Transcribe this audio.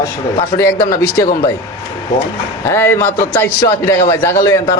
500 টাকা একদম না, 20 টাকা কম ভাই। হ্যাঁ, এই মাত্র 480 টাকা ভাই, জায়গা লইয়েন তারা।